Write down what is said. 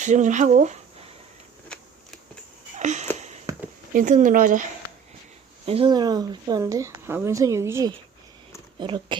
조정 좀 하고 왼손으로 하자. 왼손으로 하는데, 아, 왼손이 여기지? 이렇게.